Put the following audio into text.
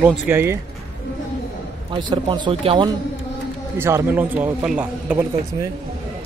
Launch किया ये Eicher 551 Hisar में लॉन्च हुआ पहला डबल क्लच में।